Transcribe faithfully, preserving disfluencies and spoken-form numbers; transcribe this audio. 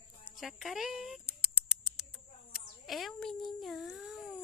Jacaré. É um meninão.